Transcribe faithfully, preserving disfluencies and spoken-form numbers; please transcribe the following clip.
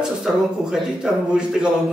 В сторонку уходить, там будешь ты голодный.